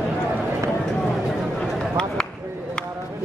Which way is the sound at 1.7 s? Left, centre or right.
Centre.